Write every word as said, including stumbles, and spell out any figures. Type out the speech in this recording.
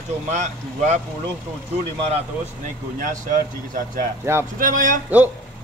Cuma dua puluh tujuh lima ratus, negonya sedikit saja. Siap. Sudah, Mas ya? Yuk.